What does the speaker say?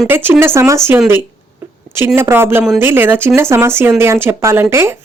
అంటే చిన్న సమస్య ఉంది, చిన్న ప్రాబ్లం ఉంది లేదా చిన్న సమస్య ఉంది అని చెప్పాలంటే.